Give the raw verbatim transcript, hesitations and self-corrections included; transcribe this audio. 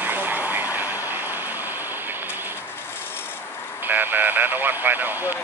And uh, nine one final.